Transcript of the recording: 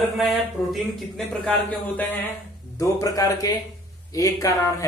रखना है प्रोटीन कितने प्रकार के होते हैं, दो प्रकार के, एक का नाम है।